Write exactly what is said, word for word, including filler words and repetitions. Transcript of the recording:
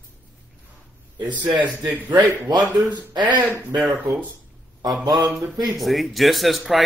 It says, did great wonders and miracles among the people. See, just as Christ.